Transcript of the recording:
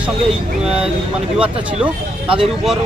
সঙ্গে এই মানে বিবাদটা ছিল, তাদের উপর।